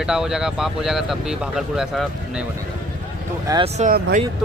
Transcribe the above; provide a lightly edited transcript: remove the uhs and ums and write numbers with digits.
बेटा हो जाएगा, बाप हो जाएगा, तब भी भागलपुर ऐसा नहीं बनेगा। तो ऐसा भाई। तो।